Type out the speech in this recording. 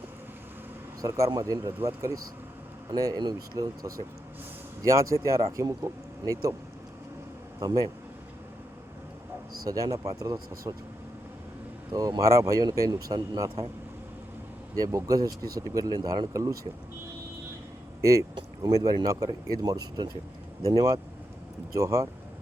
સરકારમાં જઈને રજૂઆત કરીશ અને એનું વિશ્લેષણ થશે. જ્યાં છે ત્યાં રાખી મૂકો, નહીં તો તમે સજાના પાત્ર તો થશો જ. તો મારા ભાઈઓને કંઈ નુકસાન ના થાય. જે bogus ST certificate લઈને ધારણ કરેલું છે એ ઉમેદવારી ન કરે, એ જ મારું સૂચન છે. ધન્યવાદ. જોહાર.